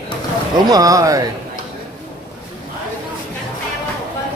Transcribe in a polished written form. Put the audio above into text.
Đúng rồi.